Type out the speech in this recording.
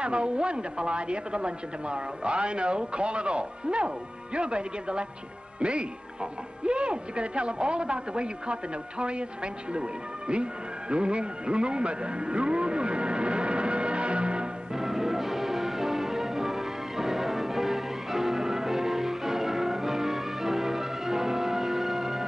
Have a wonderful idea for the luncheon tomorrow. I know. Call it off. No, you're going to give the lecture. Me? Uh-uh. Yes, you're going to tell them all about the way you caught the notorious French Louis. Me? No, no, no, no, madame. No, no, no.